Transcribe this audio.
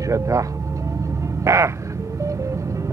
Tag. Ach.